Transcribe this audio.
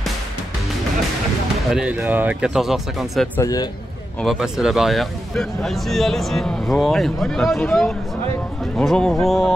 Allez, il est à 14h57, ça y est, on va passer la barrière. Allez-y, allez-y. Bonjour. Bonjour, bonjour.